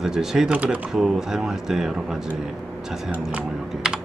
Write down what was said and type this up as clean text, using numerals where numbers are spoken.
그래서 이제 shader graph 사용할 때 여러 가지 자세한 내용을 여기.